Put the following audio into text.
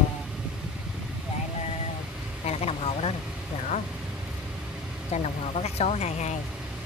Đây là cái đồng hồ của nó nhỏ. Trên đồng hồ có các số 22.